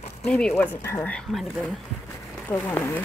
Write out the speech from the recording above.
Maybe it wasn't her. It might have been the woman.